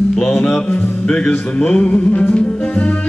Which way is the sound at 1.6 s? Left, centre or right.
Centre.